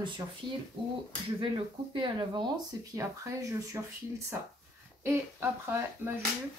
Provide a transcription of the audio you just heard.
Le surfil où je vais le couper à l'avance et puis après je surfile ça. Et après ma jupe.